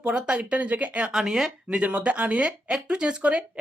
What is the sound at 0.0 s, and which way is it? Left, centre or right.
Speech, centre.